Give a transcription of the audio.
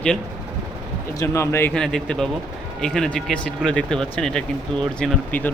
এর জন্য আমরা এখানে দেখতে পাবো, এখানে যে ক্যাসেটগুলো দেখতে পাচ্ছেন এটা কিন্তু অরিজিনাল পিতল।